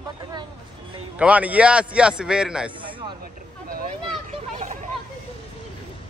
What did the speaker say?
Come on, yes yes, very nice.